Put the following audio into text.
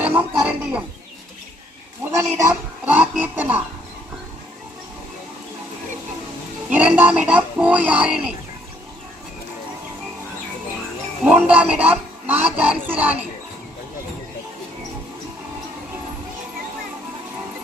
கரண்டியும். முதலிடம் ரா கீர்த்தனா, இரண்டாம் இடம் பூ யாழினி, மூன்றாம் இடம் நா ஜான்சிராணி.